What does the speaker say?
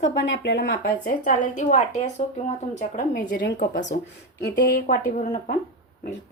कपाने आपल्याला मापायचं आहे, चालेल ती वाटी असो किंवा तुमच्याकडं मेजरिंग कप असो. इथे एक वाटी भरून आपण मिल्क.